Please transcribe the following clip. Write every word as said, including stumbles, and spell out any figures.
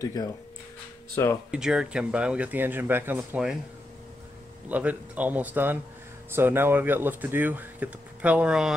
To go. So Jared came by, we got the engine back on the plane. Love it, almost done. So now what I've got left to do, get the propeller on.